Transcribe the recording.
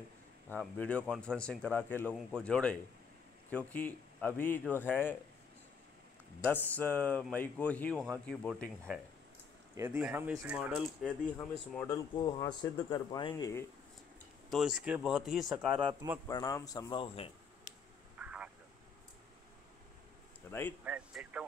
हाँ, video conferencing करा के लोगों को जोड़े, क्योंकि अभी जो है 10 मई को ही वहाँ की वोटिंग है। यदि हम इस मॉडल को वहाँ सिद्ध कर पाएंगे तो इसके बहुत ही सकारात्मक परिणाम संभव हैं। हाँ सर। राइट। मैं देखता हूँ।